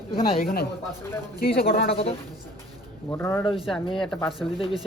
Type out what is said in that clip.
এখানে এখানে কি হয়েছে ঘটনাটা কত? ঘটনাটা হয়েছে, আমি একটা পার্সেল দিতে গেছি।